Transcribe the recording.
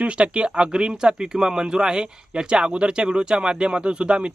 25% अग्रिमचा पीक विमा मंजूर आहे. याच्या अगोदरच्या व्हिडिओच्या माध्यमातून सुद्धा.